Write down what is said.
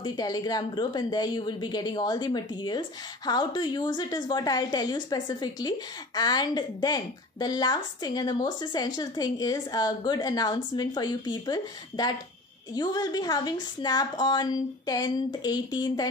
The Telegram group, and there you will be getting all the materials. How to use it is what I'll tell you specifically. And then the last thing and the most essential thing is a good announcement for you people that you will be having SNAP on 10th, 18th and